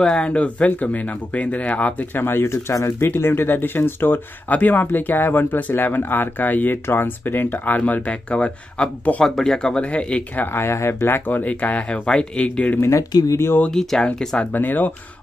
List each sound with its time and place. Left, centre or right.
0.0 s speech: left
2.1 s speech: left
3.1 s speech: left
9.2 s speech: centre; by 10.2 s left
10.3 s speech: left
10.6 s speech: left
11.2 s speech: left
12.7 s speech: left
13.7 s speech: centre
14.4 s speech: left